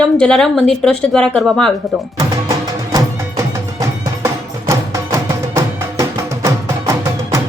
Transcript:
જલારામ મંદિર ટ્રસ્ટ દ્વારા કરવામાં આવ્યો હતો.